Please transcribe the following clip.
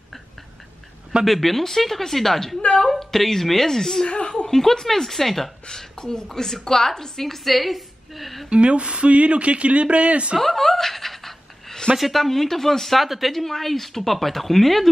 Mas bebê não senta com essa idade. Não. 3 meses? Não. Com quantos meses que senta? Com 4, 5, 6. Meu filho, que equilíbrio é esse? Oh. Mas você tá muito avançado, até demais. Tu papai tá com medo?